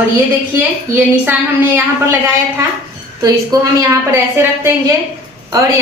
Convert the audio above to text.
और ये देखिए, ये निशान हमने यहाँ पर लगाया था, तो इसको हम यहाँ पर ऐसे रख देंगे और।